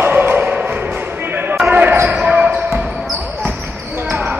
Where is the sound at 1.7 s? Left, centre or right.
Right.